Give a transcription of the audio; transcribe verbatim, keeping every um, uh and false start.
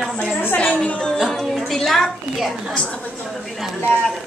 Nasaan yung tilapia? Gusto ko ito. Tilapia.